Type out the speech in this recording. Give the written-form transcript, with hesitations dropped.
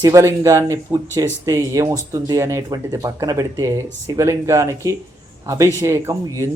శివలింగాన్ని పూజ చేస్తే ఏమొస్తుంది అనేటువంటిది పక్కన పెడితే, శివలింగానికి అభిషేకం.